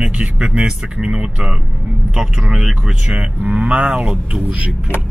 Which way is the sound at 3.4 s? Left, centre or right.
Right.